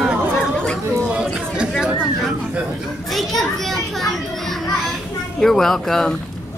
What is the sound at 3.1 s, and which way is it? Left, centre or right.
Speech, centre.